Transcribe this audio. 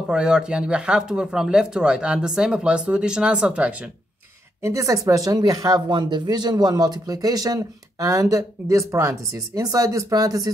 Priority, and we have to work from left to right, and the same applies to addition and subtraction. In this expression, we have one division, one multiplication, and this parenthesis. Inside this parenthesis,